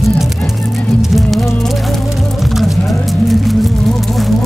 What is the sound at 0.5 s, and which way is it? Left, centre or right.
Music, centre.